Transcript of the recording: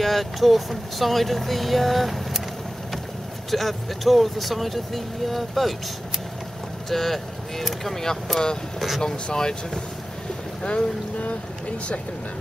Tour from the side of the a tour of the side of the boat. And we're coming up alongside of any second now.